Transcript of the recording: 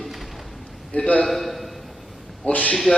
এটা অস্বীকার।